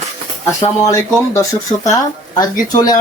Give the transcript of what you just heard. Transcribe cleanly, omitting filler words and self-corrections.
আসসালামু আলাইকুম দর্শক শ্রোতা, আজকে চলে